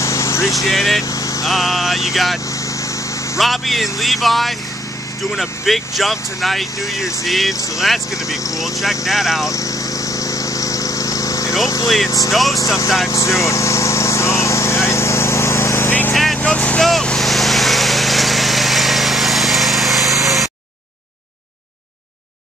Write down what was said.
Appreciate it. You got Robbie and Levi doing a big jump tonight, New Year's Eve, so that's going to be cool. Check that out. And hopefully it snows sometime soon. So, day 10, no snow!